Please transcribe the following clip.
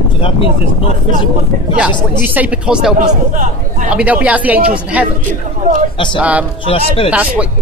So that means there's no physical existence. Yeah, you say because they'll be, I mean, they'll be as the angels in heaven. That's it. So that's spirits. That's what.